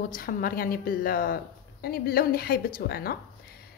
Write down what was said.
تحمر يعني باللون اللي حيبته أنا.